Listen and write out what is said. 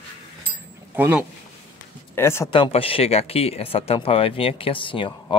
Quando essa tampa chega aqui, essa tampa vai vir aqui assim, ó.